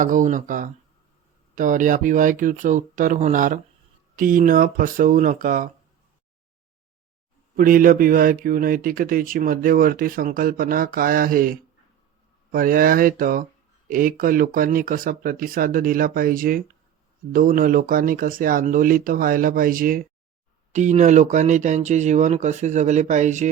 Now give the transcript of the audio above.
रागवू नका. तर या PYQचं उत्तर होणार 3, फसवू नका. पुढील PYQ, नैतिकतेची मध्यवर्ती संकल्पना काय आहे? पर्याय आहेत: 1, लोकांनी कसा प्रतिसाद दिला पाहिजे. 2, लोकांनी कसे आंदोलित व्हायला पाहिजे. 3, लोकांनी त्यांचे जीवन कसे जगले पाहिजे.